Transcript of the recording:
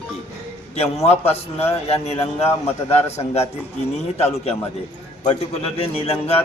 तेव्हापासनं या निलंगा मतदारसंघातील तिन्ही तालुक्यामध्ये, पर्टिक्युलरली निलंगा.